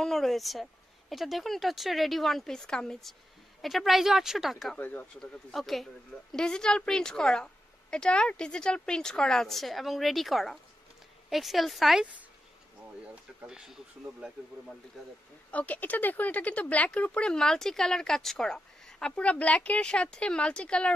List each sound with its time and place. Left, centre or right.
0.0 s speech: centre
4.7 s speech: left
5.2 s speech: centre
13.0 s speech: centre
13.5 s speech: centre
15.0 s speech: centre
15.5 s speech: left